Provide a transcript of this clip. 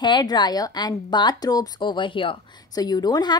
Hair dryer and bathrobes over here. So you don't have